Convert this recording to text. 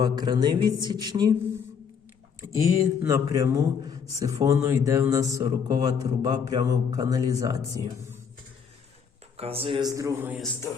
Крани відсічні. І напряму сифону йде в нас 40-ва труба прямо в каналізацію. Показую з другої сторони.